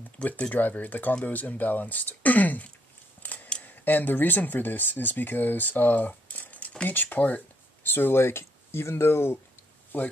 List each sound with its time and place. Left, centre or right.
0.2 s speech: left
7.8 s speech: left
9.9 s speech: left